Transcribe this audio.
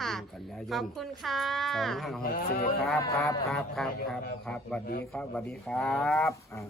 กันยายน ขอบคุณค่ะ 2564ครับครับครับครับครับครับสวัสดีครับสวัสดีครับ